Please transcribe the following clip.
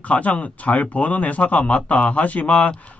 가장 잘 버는 회사가 맞다. 하지만